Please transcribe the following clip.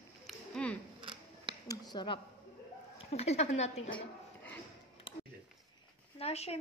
Ang sarap. Kailangan natin ano. Nasa.